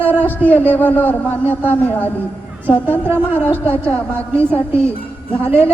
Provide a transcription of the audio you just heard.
आंतरराष्ट्रीय लेवलवर मान्यता मिळाली. स्वतंत्र महाराष्ट्राच्या मागणीसाठी झालेल्या.